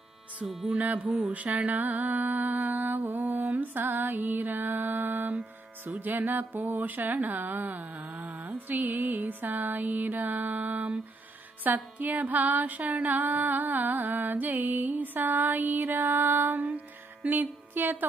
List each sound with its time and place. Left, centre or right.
0.5 s music: centre
0.7 s music: right
2.7 s mantra: right
3.5 s music: right
17.3 s music: right